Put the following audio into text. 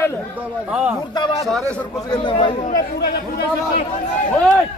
मुर्दाबाद। सारे सरपंच के भाई। पूरा।